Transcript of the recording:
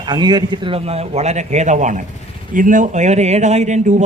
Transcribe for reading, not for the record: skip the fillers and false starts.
അംഗീകരിച്ചിട്ടില്ലെന്ന് വളരെ ഖേദമാണ്. ഇന്ന് ഒരു 7000 രൂപ.